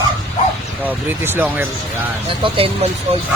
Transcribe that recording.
So, British Longhair. Yan. Ito, 10 months old.